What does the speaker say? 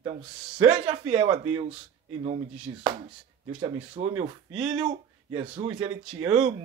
Então seja fiel a Deus em nome de Jesus. Deus te abençoe, meu filho. Jesus, ele te ama.